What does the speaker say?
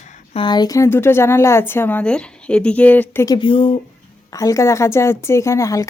আর এখানে দুটো জানালা আছে আমাদের, এদিকের থেকে ভিউ হালকা দেখা যাচ্ছে, এখানে হালকা।